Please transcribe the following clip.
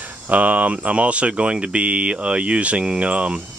I'm also going to be using